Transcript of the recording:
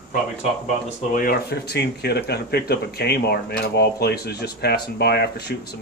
Probably talk about this little AR-15 kit I kind of picked up at Kmart, man, of all places, just passing by after shooting some